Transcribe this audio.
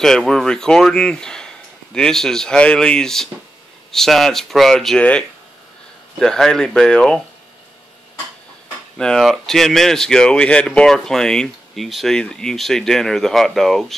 Okay, we're recording. This is Haley's science project, the Haylebell. Now, 10 minutes ago, we had the bar clean. You can see dinner, the hot dogs.